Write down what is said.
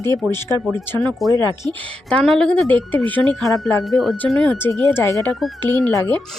দিয়ে পরিষ্কার পরিচ্ছন্ন করে রাখি, তা নাহলে কিন্তু দেখতে ভীষণই খারাপ লাগবে। ওর জন্যই হচ্ছে গিয়ে জায়গাটা খুব ক্লিন লাগে।